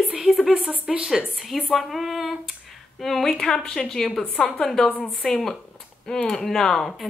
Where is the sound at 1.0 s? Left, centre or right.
Centre.